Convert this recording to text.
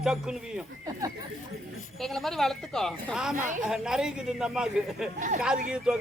டக்குன்னு வீயும். எங்களை மாதிரி வளர்த்துக்கோ. ஆமா, நிறைய இருக்குது இந்த அம்மாவுக்கு. காது கீது.